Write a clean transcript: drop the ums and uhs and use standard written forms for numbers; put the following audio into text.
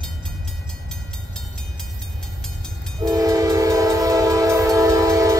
(no speech)